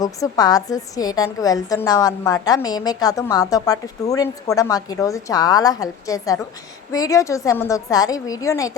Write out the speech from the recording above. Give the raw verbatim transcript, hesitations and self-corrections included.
Books parcels చేయడానికి వెళ్తున్నాం అనమాట. మేమే కాదు, మాతో పాటు స్టూడెంట్స్ కూడా మాకు ఈరోజు చాలా హెల్ప్ చేశారు. వీడియో చూసే ముందు ఒకసారి వీడియోని అయితే.